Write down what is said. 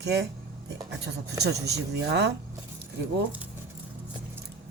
이렇게 맞춰서 붙여주시고요. 그리고